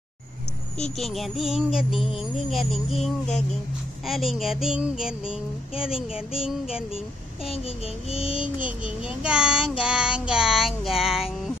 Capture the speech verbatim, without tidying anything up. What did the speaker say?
Ding ding ding ding ding ding ding ding ding ding ding ding ding ding ding ding ding gang gang gang gang.